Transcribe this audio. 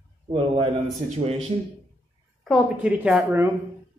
A little light on the situation. Call it the kitty cat room.